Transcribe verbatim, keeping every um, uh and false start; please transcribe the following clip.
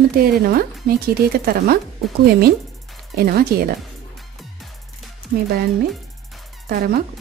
තේරෙනවා මේ කිරි එක තරමක් උකු වෙමින් එනවා කියලා. මේ බලන්න මේ තරමක්.